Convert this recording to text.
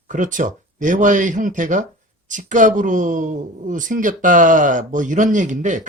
그렇죠. 매화의 형태가 직각으로 생겼다, 뭐 이런 얘기인데.